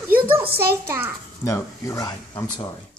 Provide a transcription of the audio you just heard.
You don't say that. No, you're right. I'm sorry.